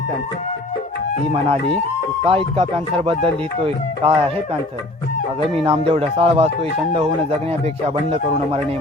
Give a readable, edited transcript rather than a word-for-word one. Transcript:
Panther. ती म्हणाली, तू का इतका पॅन्थरबद्दल लिहितोय? काय आहे पॅन्थर? अगं, मी नामदेव ढसाळ वाचतोय. शंड होऊन जगण्यापेक्षा बंड करून मरणे.